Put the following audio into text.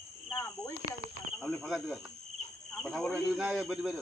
না বলছি, আপনি ফাঁকা। আপনি ফাঁকা দিকে আসুন। কথা বলবেন না, বেরিয়ে বেরিয়ে।